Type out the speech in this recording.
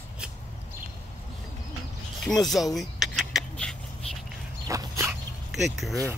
Come on, Zoe. Good girl.